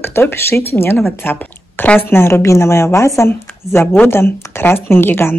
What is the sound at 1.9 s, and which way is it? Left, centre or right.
Speech, left.